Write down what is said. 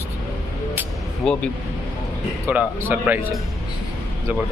वो भी थोड़ा सरप्राइज है, ज़बरदस्त।